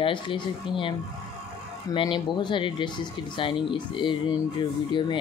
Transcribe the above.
ले सकती हैं। मैंने बहुत सारे ड्रेसेस की डिज़ाइनिंग इस वीडियो में।